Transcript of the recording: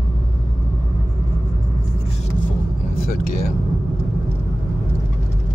Third gear.